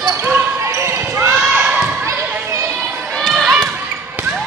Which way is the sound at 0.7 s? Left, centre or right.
Right.